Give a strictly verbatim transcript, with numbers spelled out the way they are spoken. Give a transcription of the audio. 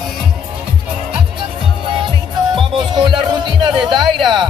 Vamos con la rutina de Daira.